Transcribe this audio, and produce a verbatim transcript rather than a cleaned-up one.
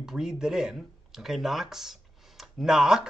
Breathed it in. Okay, Nox, knock.